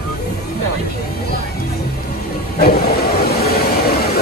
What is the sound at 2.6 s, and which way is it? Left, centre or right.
Vehicle, left.